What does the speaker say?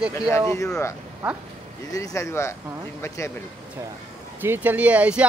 देखिए। हाँ? इधर ही शादी हुआ। हाँ। तीन बच्चे हैं मेरे। अच्छा जी, चलिए ऐसे।